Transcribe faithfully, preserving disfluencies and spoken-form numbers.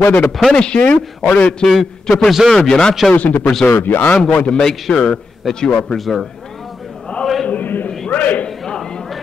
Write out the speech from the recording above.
Whether to punish you or to, to, to preserve you. And I've chosen to preserve you. I'm going to make sure that you are preserved. Hallelujah. Praise God.